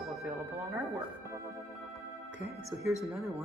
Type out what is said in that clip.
Available on Artwork. Okay, so here's another one.